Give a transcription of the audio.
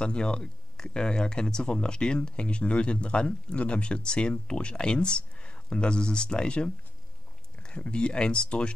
Dann hier ja keine Ziffern mehr stehen, hänge ich 0 hinten ran und dann habe ich hier 10 durch 1 und das ist das gleiche wie 1 durch